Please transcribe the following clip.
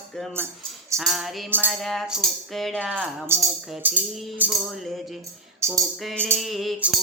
હારે મારા કુકડા મુખથી બોલજે, કુકડે.